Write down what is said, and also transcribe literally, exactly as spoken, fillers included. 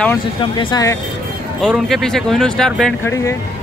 Sound system कैसा है। और उनके पीछे कोहिनूर स्टार बैंड खड़ी है।